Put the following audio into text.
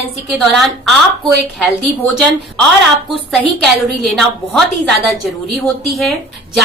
के दौरान आपको एक हेल्दी भोजन और आपको सही कैलोरी लेना बहुत ही ज्यादा जरूरी होती है।